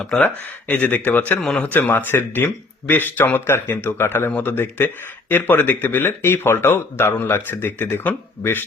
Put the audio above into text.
আপনারা। এই যে দেখতে পাচ্ছেন, মনে হচ্ছে মাছের ডিম, বেশ চমৎকার কিন্তু কাঁঠালের মতো দেখতে। এরপরে দেখতে পেলেন এই ফলটাও দারুণ লাগছে দেখতে, দেখুন বেশ।